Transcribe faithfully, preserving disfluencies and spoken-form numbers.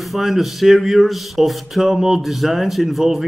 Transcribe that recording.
Find a series of thermal designs involving.